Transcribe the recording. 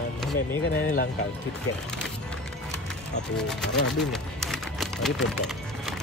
හැබැයි මේක නෑනේ ලංකාවේ කිට්කැට්. අපෝ අර අඩුනේ. හරි පොඩ්ඩක්.